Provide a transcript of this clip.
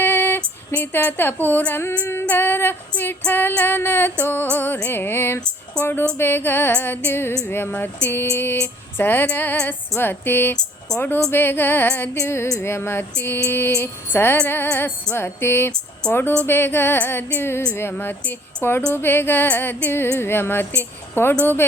ನಿತತ ಪುರಂದರ ವಿಠಲನ ತೋರೆ. ಕೊಡುಬೆಗ ದಿವ್ಯಮತಿ ಸರಸ್ವತಿ, ಕೊಡುಬೆಗ ದಿವ್ಯಮತಿ ಸರಸ್ವತಿ, ಕೊಡುಬೆಗ ದಿವ್ಯಮತಿ, ಕೊಡುಬೆಗ ದಿವ್ಯಮತಿ, ಕೊಡುಬೆಗ.